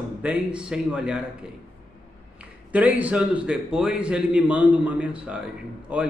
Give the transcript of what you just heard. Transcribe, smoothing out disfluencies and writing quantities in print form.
Bem sem olhar a quem. 3 anos depois, ele me manda uma mensagem. Olha,